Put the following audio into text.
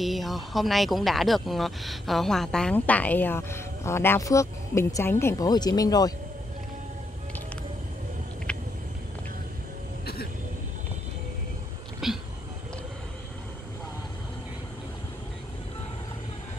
Hôm nay cũng đã được hỏa táng tại Đa Phước, Bình Chánh, thành phố Hồ Chí Minh rồi.